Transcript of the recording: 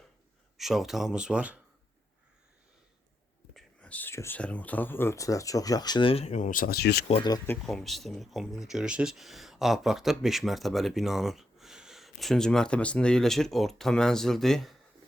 Uşaq otağımız var. Mən sizə göstərim otaq. Ölçülər çox yaxşıdır. Ümumi sahəsi 100 kvadratdır. Kombi sistemi, kombini görürsünüz. A Parkda 5 mərtəbəli binanın 3-cü mərtəbəsində yerləşir. Orta mənzildir.